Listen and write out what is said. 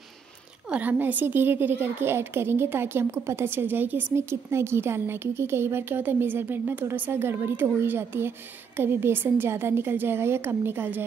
और हम ऐसे धीरे धीरे करके ऐड करेंगे ताकि हमको पता चल जाए कि इसमें कितना घी डालना है, क्योंकि कई बार क्या होता है मेज़रमेंट में थोड़ा सा गड़बड़ी तो हो ही जाती है, कभी बेसन ज़्यादा निकल जाएगा या कम निकल जाएगा।